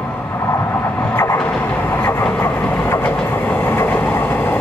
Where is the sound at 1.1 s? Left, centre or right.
Left.